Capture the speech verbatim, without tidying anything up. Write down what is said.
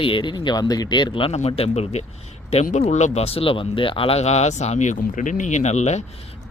ஏறி நீங்கள் வந்துக்கிட்டே இருக்கலாம் நம்ம டெம்பிளுக்கு. டெம்பிள் உள்ள பஸ்ஸில் வந்து அழகாக சாமியை கும்பிட்டுட்டு நீங்கள் நல்ல.